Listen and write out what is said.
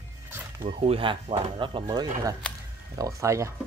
Vừa khui hàng và rất là mới như thế này. Các bạn thay nha.